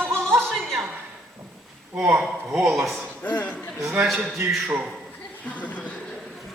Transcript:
Оголошення. О, голос. Значить, дійшов.